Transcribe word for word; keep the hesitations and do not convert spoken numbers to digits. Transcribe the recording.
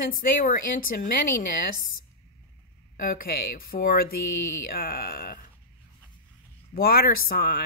Since they were into manyness, okay, for the uh, water sign.